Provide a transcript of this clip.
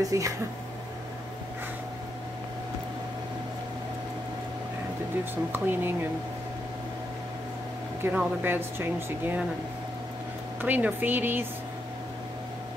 Busy. I had to do some cleaning and get all the beds changed again and clean their feeties.